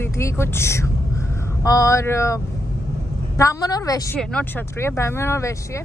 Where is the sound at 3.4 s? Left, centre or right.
Centre.